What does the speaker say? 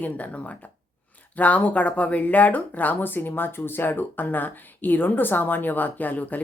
జరిగిందన్నమాట. రాము కడప వెళ్ళాడు, రాము సినిమా చూశాడు అన్న ఈ రెండు సామాన్య వాక్యాలు కలిపి.